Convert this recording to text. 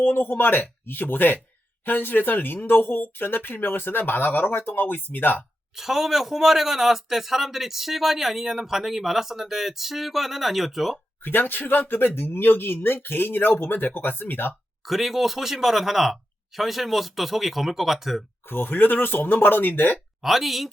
호노 호마레, 25세. 현실에선 린도 호우키라는 필명을 쓰는 만화가로 활동하고 있습니다. 처음에 호마레가 나왔을 때 사람들이 7관이 아니냐는 반응이 많았었는데 7관은 아니었죠. 그냥 7관급의 능력이 있는 개인이라고 보면 될 것 같습니다. 그리고 소신 발언 하나. 현실 모습도 속이 검을 것 같음. 그거 흘려들을 수 없는 발언인데? 아니, 인기